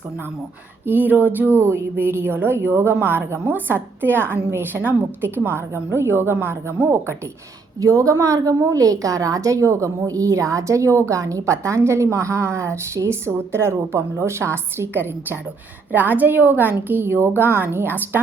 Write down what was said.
తెలుసుకున్నాము. ఈరోజు ఈ వీడియోలో యోగ మార్గము, సత్య అన్వేషణ, ముక్తికి మార్గంలో యోగ మార్గము ఒకటి. యోగ మార్గము లేక రాజయోగము. ఈ రాజయోగాన్ని పతంజలి మహర్షి సూత్ర రూపంలో శాస్త్రీకరించాడు. రాజయోగానికి యోగా అని.